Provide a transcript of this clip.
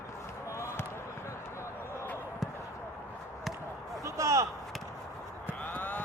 붙었다.